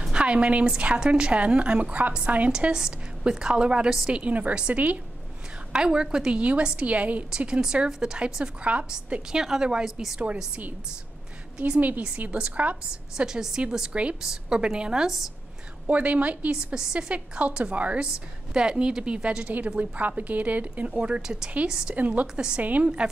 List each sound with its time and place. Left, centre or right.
0.1 s a woman's voice: right
2.7 s a woman's voice: centre
4.1 s a woman's voice: right
7.2 s a woman's voice: centre
13.1 s a woman's voice: centre
15.9 s a woman's voice: right
16.5 s a woman's voice: centre
17.1 s a woman's voice: right
19.8 s speech: right
20.9 s a woman's voice: right
21.9 s speech: right
22.2 s a woman's voice: centre
22.6 s speech: right